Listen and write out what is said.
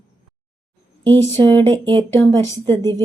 ഈശോയുടെ ഏറ്റവും പരിശുദ്ധ ദിവ്യ